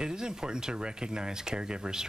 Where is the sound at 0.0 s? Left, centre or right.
Right.